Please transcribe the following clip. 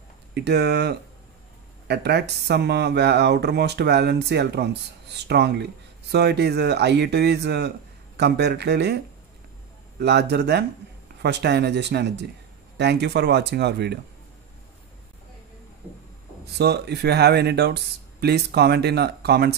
It attracts some outermost valency electrons strongly. So it is IE2 is comparatively larger than first ionization energy. Thank you for watching our video. So if you have any doubts, please comment in comment.